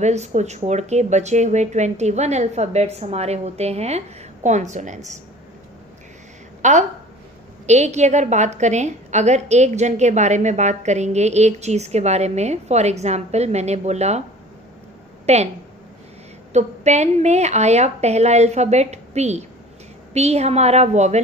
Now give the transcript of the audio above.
Vowels को छोड़ के बचे हुए 21 अल्फ़ाबेट्स हमारे होते हैं कॉन्सोनेंट्स। अब एक ही अगर बात करें, अगर एक जन के बारे में बात करेंगे, एक चीज़ के बारे में, फॉर एग्जाम्पल मैंने बोला पेन, तो पेन में आया पहला alphabet P, P हमारा वॉवेल।